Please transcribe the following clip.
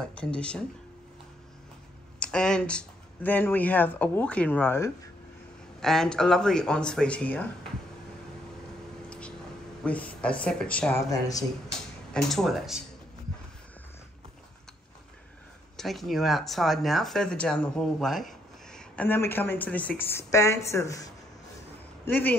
Condition. And then we have a walk-in robe and a lovely ensuite here with a separate shower, vanity and toilet. Taking you outside now, further down the hallway. And then we come into this expansive living